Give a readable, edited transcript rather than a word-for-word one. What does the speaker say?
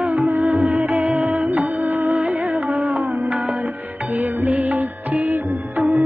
വാങ്ങാൻ വിളിച്ചിട്ടും.